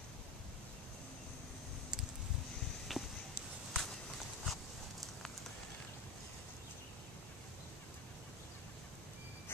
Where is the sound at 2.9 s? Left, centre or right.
Centre.